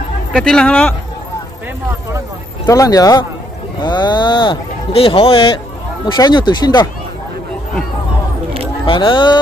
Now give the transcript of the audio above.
Cái tí lăng đó. Cho lăng được. À, cái họ ấy, một sáng nhiều từ sinh đó. Phải đó.